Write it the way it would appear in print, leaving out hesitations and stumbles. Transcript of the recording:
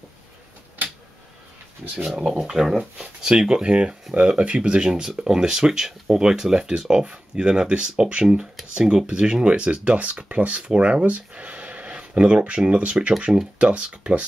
You can see that a lot more clearer now. So you've got here a few positions on this switch. All the way to the left is off. You then have this option, single position, where it says dusk plus 4 hours. Another option, another switch option, dusk plus